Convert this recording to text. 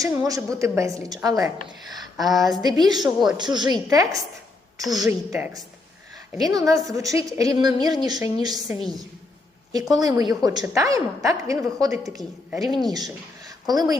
Може бути безліч, але здебільшого чужий текст, він у нас звучить рівномірніше, ніж свій. І коли ми його читаємо, так, він виходить такий рівніший. Коли ми